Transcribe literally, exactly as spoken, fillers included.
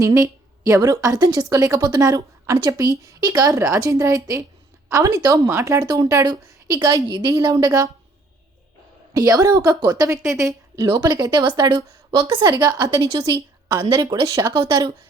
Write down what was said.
నిన్నే ఎవరు అర్థం చేసుకోలేకపోతున్నారు అని చెప్పి ఇక రాజేంద్ర అయితే అవనితో మాట్లాడుతూ ఉంటాడు. ఇక ఇది ఇలా ఉండగా ఎవరో ఒక కొత్త వ్యక్తి అయితే లోపలికైతే వస్తాడు. ఒక్కసారిగా అతన్ని చూసి అందరూ కూడా షాక్ అవుతారు.